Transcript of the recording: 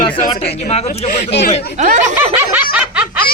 असं वाटतं की मागं तुझ्या कोणतरी उभं आहे.